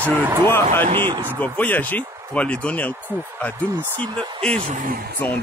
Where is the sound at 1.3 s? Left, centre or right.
Left.